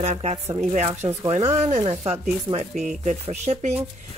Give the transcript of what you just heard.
I've got some eBay auctions going on, and I thought these might be good for shipping.